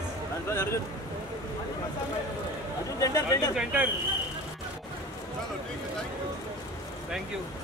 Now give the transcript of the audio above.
Arjun, Arjun, centre, centre, centre. Thank you.